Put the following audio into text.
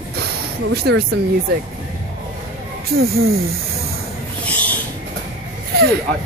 I wish there was some music. Dude,